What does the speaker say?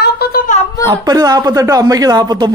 അപ്പന് 48, അമ്മയ്ക്ക് 49.